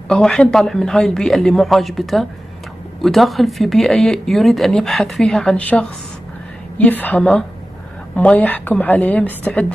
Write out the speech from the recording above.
هو الحين طالع من هاي البيئة اللي مو عاجبته وداخل في بيئة يريد أن يبحث فيها عن شخص يفهمه، ما يحكم عليه، مستعد.